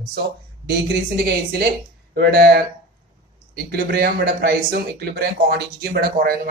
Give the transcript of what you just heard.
So ഡീക്രീസിന്റെ കേസിൽ ഇവിടെ equilibrium ഇവിടെ പ്രൈസും ഇക്വിലിബ്രിയം ക്വാണ്ടിറ്റിയും ഇവിടെ കുറയുന്നു.